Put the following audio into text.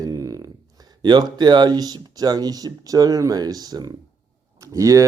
역대하 20장 20절 말씀. 이에.